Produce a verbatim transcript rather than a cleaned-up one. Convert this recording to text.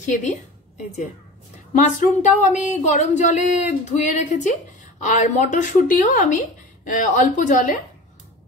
দেখিয়ে দিই, এই যে মাশরুমটাও আমি গরম জলে ধুয়ে রেখেছি, আর মটরশুঁটিও আমি অল্প জলে।